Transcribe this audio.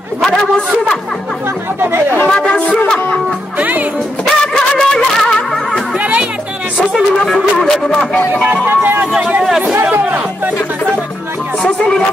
Madame Suma, Madame Suma, Ekaloya, Sosoli la furu le duma. Sosoli la.